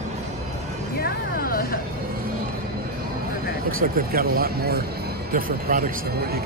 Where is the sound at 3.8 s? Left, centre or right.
Right.